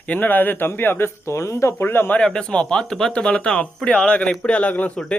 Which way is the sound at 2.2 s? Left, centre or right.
Centre.